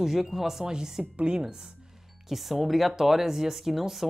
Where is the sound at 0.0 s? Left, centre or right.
Centre; by 1.4 s right.